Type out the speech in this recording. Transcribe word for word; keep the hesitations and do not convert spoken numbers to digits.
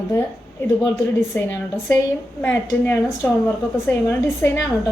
അത് ഇതുപോലത്തെ ഒരു ഡിസൈനാണ് കേട്ടോ. സെയിം മാറ്റ് തന്നെയാണ്, സ്റ്റോൺ വർക്കൊക്കെ സെയിം ആണ്, ഡിസൈനാണ് കേട്ടോ.